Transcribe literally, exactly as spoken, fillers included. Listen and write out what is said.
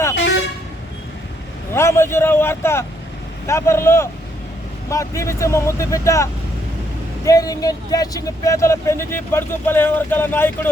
రామోజీరావు వార్త పేపర్లో మా దివిసీమ ముద్దు బిడ్డ, daring and dashing, పేదల పెన్నిధి, బడుగు బలహీన వర్గాల నాయకుడు.